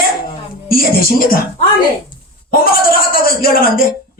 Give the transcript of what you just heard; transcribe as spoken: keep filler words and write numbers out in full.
이해되십니까? 아멘. 엄마가 돌아갔다고 연락하는데.